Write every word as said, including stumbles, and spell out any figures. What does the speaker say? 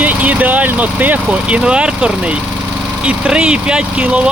Ідеально тихо, інверторний і три і п'ять кіловат.